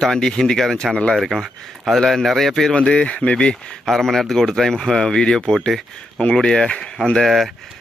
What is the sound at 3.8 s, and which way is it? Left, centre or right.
Speech, centre.